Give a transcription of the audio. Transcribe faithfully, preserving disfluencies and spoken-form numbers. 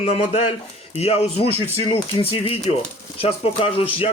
Модель. Я озвучу ціну в кінці відео. Зараз покажу, як.